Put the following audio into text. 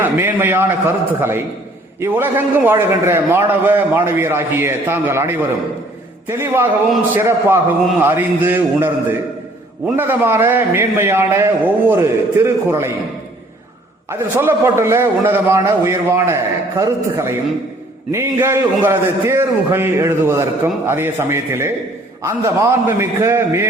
மேன்மையான கருத்துக்களை இவ்வுலகெங்கும் வாழுகின்ற மாணவ மாணவியராகிய தாங்கள் அனைவரும் தெளிவாகவும் சிறப்பாகவும் அறிந்து உணர்ந்து உன்னதமான மேன்மையான ஒவ்வொரு திருக்குறளையும் அதில் சொல்லப்பட்டுள்ள உன்னதமான உயர்வான கருத்துக்களையும் நீங்கள் உங்களது தேர்வுகள் எழுதுவதற்கும் அதே சமயத்திலே அந்த மாண்புமிக்க.